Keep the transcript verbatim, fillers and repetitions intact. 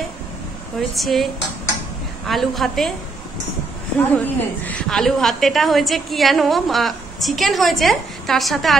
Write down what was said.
হয়েছে আলু ভাতে, আলু ভাতেটা হয়েছে কি জানো, চিকেন হয়েছে, তার সাথে।